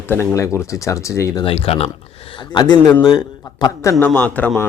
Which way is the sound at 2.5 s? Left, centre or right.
Left.